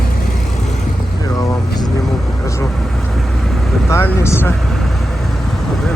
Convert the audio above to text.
Я вам зніму, покажу детальніше.